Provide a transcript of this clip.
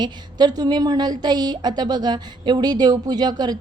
तर तुम्ही म्हणाल ताई आता बघा एवढी देवपूजा.